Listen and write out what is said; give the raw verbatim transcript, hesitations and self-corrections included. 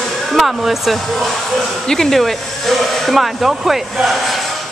Come on, Melissa. You can do it. Come on, don't quit.